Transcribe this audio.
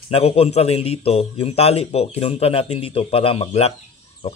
Nakukontra rin dito. Yung tali po, kinontra natin dito para mag-lock.